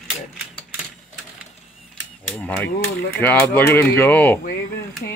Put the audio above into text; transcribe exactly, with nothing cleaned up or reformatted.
Good. Oh my Ooh, look at him God, look at him go. Waving his hand.